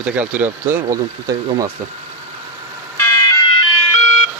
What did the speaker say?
Plita kalit turyapti, oldin plita yonmasdi.